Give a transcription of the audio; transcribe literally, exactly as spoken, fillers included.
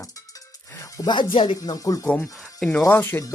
وبعد ذلك بدنا نقول لكم انه راشد.